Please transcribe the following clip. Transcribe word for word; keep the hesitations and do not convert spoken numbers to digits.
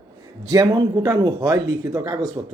যেমন গুটানো হয় লিখিত কাগজপত্র।